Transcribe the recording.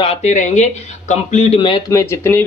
आते रहेंगे। Complete math में जितने।